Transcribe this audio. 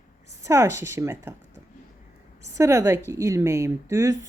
Sağ şişime taktım. Sıradaki ilmeğim düz.